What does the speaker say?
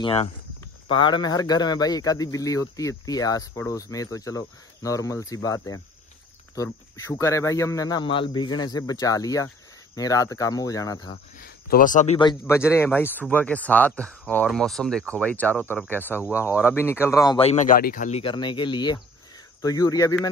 पहाड़ में हर घर में भाई एक आधी बिल्ली होती होती है आस पड़ोस में, तो चलो नॉर्मल सी बात है। तो शुक्र है भाई हमने ना माल भीगने से बचा लिया, नहीं रात काम हो जाना था। तो बस अभी बज रहे हैं भाई सुबह के 7 और मौसम देखो भाई चारों तरफ कैसा हुआ। और अभी निकल रहा हूँ भाई मैं गाड़ी खाली करने के लिए। तो यूरिया भी मैंने।